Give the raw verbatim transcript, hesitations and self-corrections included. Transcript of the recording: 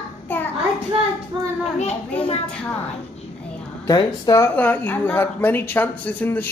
I tried one on, they're really tight. They are. Don't start that. You had many chances in the